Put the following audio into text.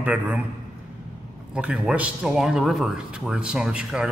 Bedroom, looking west along the river towards some of Chicago's.